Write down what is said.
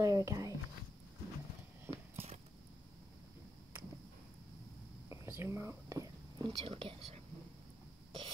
Sorry guys. Zoom out there until it gets.